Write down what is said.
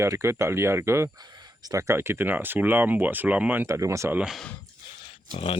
Liar ke tak liar ke, setakat kita nak sulam, buat sulaman, tak ada masalah.